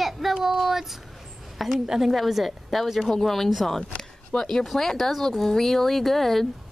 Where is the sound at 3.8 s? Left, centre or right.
Left.